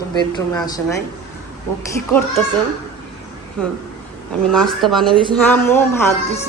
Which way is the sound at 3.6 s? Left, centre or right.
Centre.